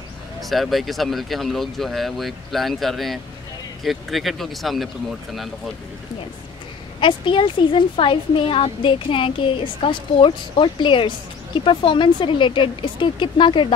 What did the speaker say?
सैफ भाई के साथ मिलके हम लोग जो है वो एक प्लान कर रहे हैं कि क्रिकेट को किस हमने प्रमोट करना है Lahore cricket. Yes. SPL season 5 में आप देख रहे हैं कि इसका स्पोर्ट्स और प्लेयर्स की परफॉर्मेंस से रिलेटेड इसके कितना किरदार?